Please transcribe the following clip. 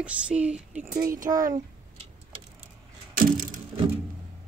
60-degree turn.